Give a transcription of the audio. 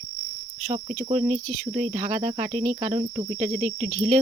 সব কিছু করে নিচ্ছি, শুধু এই ধাগাটা কাটেনি, কারণ টুপিটা যদি একটু ঢিলে।